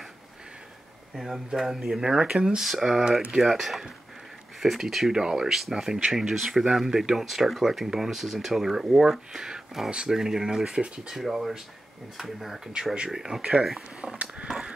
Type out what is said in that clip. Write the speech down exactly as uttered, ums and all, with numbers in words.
And then the Americans uh, get fifty-two dollars. Nothing changes for them. They don't start collecting bonuses until they're at war. Uh, so they're gonna get another fifty-two dollars into the American Treasury. Okay.